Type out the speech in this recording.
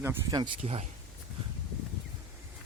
Йдемо в Шевченківський гай.